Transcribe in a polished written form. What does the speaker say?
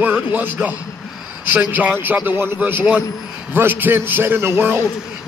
Word was God. St. John chapter 1 verse 1, verse 10 said, in the world